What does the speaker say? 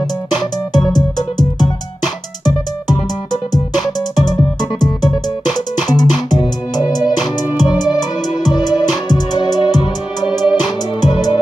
(no speech)